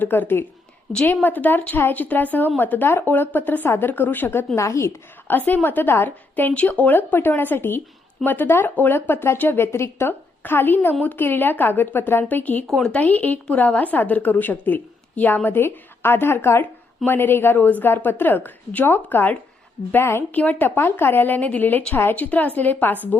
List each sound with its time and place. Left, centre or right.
0.0 s speech: left
4.5 s a woman's voice: left
5.3 s speech: left
12.6 s speech: centre
12.9 s a woman's voice: left
20.3 s speech: left